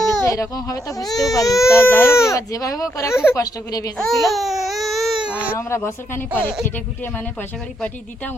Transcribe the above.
যে এরকম হবে তো বুঝতেও পারিনি। তা যাই হোক, এবার যেভাবে হোক ওরা খুব কষ্ট করে বেঁচেছিল। আমরা বছরখানি পরে খেটে খুটে মানে পয়সা কড়ি পাঠিয়ে দিতাম।